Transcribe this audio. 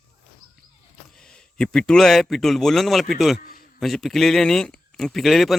ही पिटूळ आहे, पिटूळ बोललो ना तुम्हाला, पिटूळ म्हणजे पिकलेली आणि पिकलेली पण.